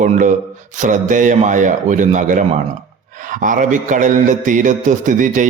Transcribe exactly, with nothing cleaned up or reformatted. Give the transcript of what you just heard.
കൊണ്ട് ശ്രദ്ധേയമായ ഒരു നഗരമാണ്. അറബിക്കടലിന്റെ തീരത്ത് സ്ഥിതി.